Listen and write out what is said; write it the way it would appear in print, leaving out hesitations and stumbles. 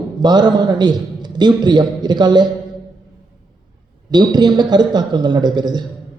பாரமான நீர் டியூட்ரியம் இருக்கா இல்லையா? டியூட்ரியம்ல கருத்தாக்கங்கள் நடைபெறுது.